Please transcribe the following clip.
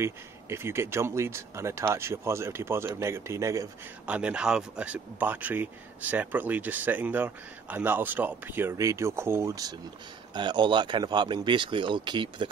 If you get jump leads and attach your positive to positive, negative to negative, and then have a battery separately just sitting there, and that'll stop your radio codes and all that kind of happening. Basically, it'll keep the